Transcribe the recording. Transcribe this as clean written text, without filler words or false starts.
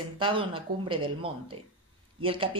Sentado en la cumbre del monte, y el capitán.